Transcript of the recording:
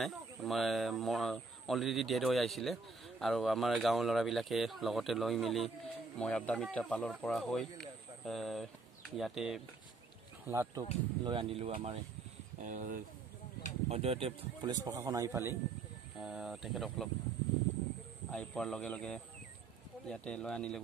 মই already dead হৈ আহিছিলে আৰু আমাৰ গাঁৱৰ ল'ৰাবিলাকে লগতে লৈ মেলি মই আপদা মিত্ৰ পালৰ পৰা হৈ ইয়াতে ল'ৰাটোক লৈ আনিলোঁ। আমাৰ সদ্যহতে পুলিচ প্ৰশাসন আহি পালে, তেখেতসকলক আহি পোৱাৰ লগে লগে ইয়াতে লৈ আনিলে।